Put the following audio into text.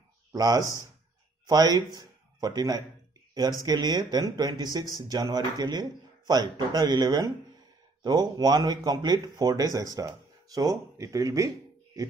plus 5 49 years के लिए, then 26 जनवरी के लिए 5, total 11। तो 1 week complete, 4 days extra. So it will be, it.